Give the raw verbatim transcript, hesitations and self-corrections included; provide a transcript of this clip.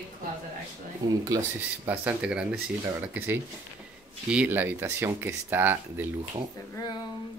Closet, actually. Un closet bastante grande, sí, la verdad que sí. Y la habitación que está de lujo. The room.